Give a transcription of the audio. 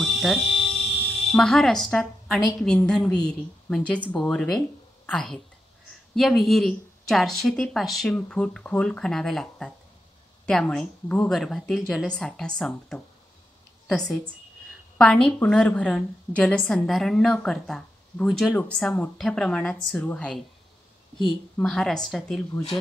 उत्तर, महाराष्ट्रात अनेक विंधन विहिरी म्हणजेच बोअरवेल आहेत. या विहिरी 400 ते 500 फूट खोल खणाव्या लागतात. त्यामुळे भूगर्भातील जलसाठा संपतो. तसेच पाणी पुनर्भरण, जलसंधारण न करता भूजल उपसा मोठ्या प्रमाणात सुरू आहे. ही महाराष्ट्रातील भूजल.